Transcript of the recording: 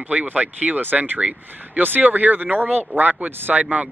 Complete with like keyless entry. You'll see over here the normal Rockwood Sidemount